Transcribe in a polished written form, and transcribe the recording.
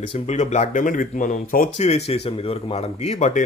Simple గా black diamond with మనం south sea వేసి చేసాం ఇదివరకు మేడం కి. బట్.